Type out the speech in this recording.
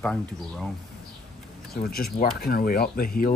Bound to go wrong. So we're just working our way up the hill.